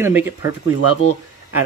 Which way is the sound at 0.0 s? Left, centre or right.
Centre.